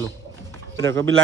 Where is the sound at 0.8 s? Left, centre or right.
Right.